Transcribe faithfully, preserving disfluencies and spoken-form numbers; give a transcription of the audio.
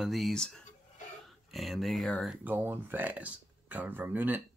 Of these, and they are going fast. Coming from Nunit.